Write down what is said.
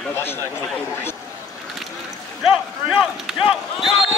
Jump, jump, jump, jump!